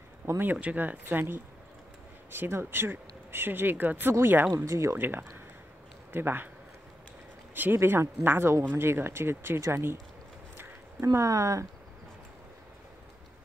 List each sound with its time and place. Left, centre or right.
0.4 s speech: right
4.9 s speech: right
7.5 s speech: right
11.1 s speech: right